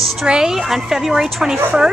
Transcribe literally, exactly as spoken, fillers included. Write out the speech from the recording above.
Stray on February twenty-first.